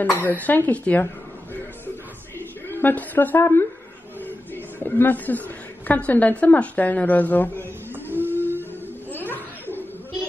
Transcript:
Wenn du willst, schenke ich dir. Möchtest du das haben? Kannst du in dein Zimmer stellen oder so.